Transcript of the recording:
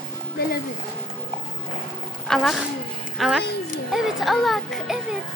Belə bir. Alaq. Alaq. Evet, alaq. Evet.